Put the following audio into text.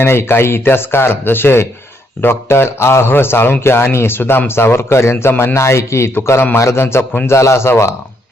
नाही. काही इतिहासकार जसे डॉक्टर आ. ह. साळुंके आणि सुदाम सावरकर यांचं म्हणणं आहे की तुकाराम महाराजांचा खून झाला असावा.